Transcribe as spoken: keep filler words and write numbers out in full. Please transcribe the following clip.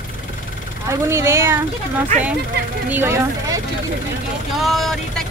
¿Alguna idea? No sé, digo yo. Yo ahorita.